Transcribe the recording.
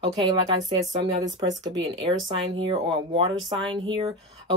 Okay, like I said, some of y'all, this person could be an air sign here or a water sign here.